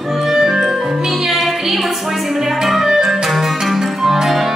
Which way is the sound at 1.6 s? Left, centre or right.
Centre.